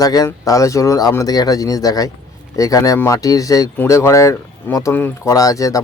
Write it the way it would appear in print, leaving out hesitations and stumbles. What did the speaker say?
থাকেন তাহলে চলুন আপনাদেরকে একটা জিনিস দেখাই। এখানে মাটির সেই কুঁড়ে ঘরের মতন করা আছে।